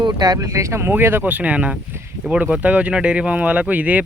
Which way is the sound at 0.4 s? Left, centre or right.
Right.